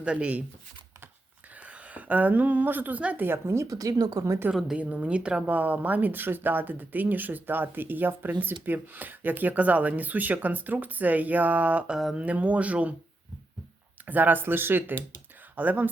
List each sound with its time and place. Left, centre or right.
0.0 s speech: right
1.6 s speech: right
3.2 s speech: right
4.4 s a woman's voice: right
4.8 s speech: right
5.5 s speech: right
14.1 s speech: right